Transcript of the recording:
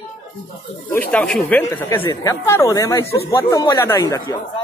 Hoje tava chovendo, pessoal, quer dizer, já parou, né? Mas os botes estão molhados ainda aqui, ó.